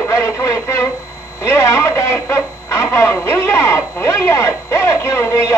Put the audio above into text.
Lady 22. Yeah, I'm a gangster. I'm from New York, New York, Syracuse, New York.